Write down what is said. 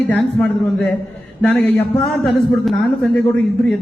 Dance ಮಾಡಿದ್ರು ಅಂದ್ರೆ ನನಗೆ ಯಪ್ಪ ಅಂತ ಅನಿಸ್ಬಿಡ್ತು. ನಾನು ಸಂಜಯ್ ಗೌಡ್ರು ಇಬ್ರು.